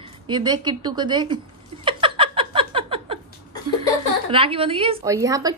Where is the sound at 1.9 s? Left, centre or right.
Centre.